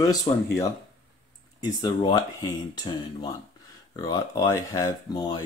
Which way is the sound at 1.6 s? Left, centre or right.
Centre.